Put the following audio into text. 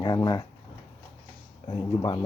งานมา อันนี้อยู่บ้าน